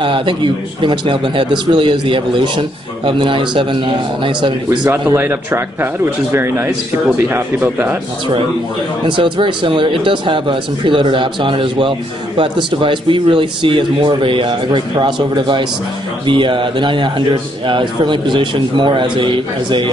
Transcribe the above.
I think you pretty much nailed it on the head. This really is the evolution of the 97. We've got the light-up trackpad, which is very nice. People will be happy about that. That's right. And so it's very similar. It does have some preloaded apps on it as well, but this device we really see as more of a great crossover device. The 9900 is firmly positioned more as a